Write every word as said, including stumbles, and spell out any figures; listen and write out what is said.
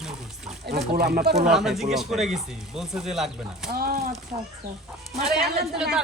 পোলাও, আমরা পোলাও খাই, আমরা জিজ্ঞেস করে গেছি, বলছে যে লাগবে না। ও আচ্ছা আচ্ছা।